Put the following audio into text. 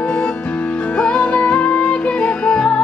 We'll make it across.